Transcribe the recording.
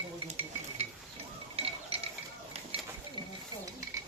(no speech)